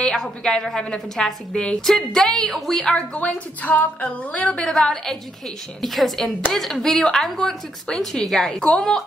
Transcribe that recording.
I hope you guys are having a fantastic day. Today we are going to talk a little bit about education because in this video I'm going to explain to you guys cómo